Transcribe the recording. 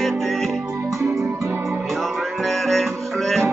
We only let him slip.